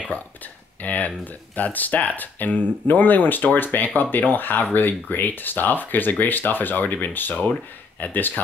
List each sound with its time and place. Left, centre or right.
0.8 s speech: left